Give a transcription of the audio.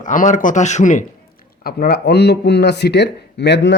আমার কথা শুনে আপনারা অন্নপূর্ণা সিটের মেদনা।